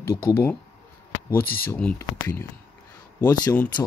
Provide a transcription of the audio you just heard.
Dokubo, what is your own opinion? What's your own thought?